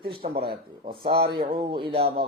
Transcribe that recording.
30 নম্বর আয়াতে, ওয়াসারিউ ইলা।